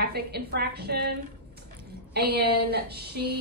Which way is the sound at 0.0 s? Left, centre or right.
Right.